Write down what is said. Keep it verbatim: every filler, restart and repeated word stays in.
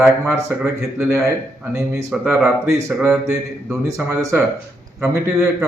Flag मार्च सगळं घेतलेले आहे आणि मी स्वतः रात्री सगळं ते दोन्ही समाजाचं कमिटी.